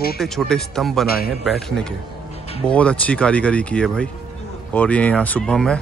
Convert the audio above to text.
छोटे छोटे स्तंभ बनाए हैं बैठने के, बहुत अच्छी कारीगरी की है भाई। और ये यहाँ शुभम है।